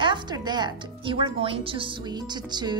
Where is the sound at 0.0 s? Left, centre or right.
Centre.